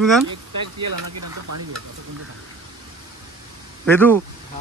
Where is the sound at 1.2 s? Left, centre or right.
Right.